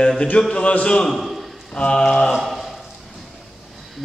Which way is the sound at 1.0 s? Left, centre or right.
Centre.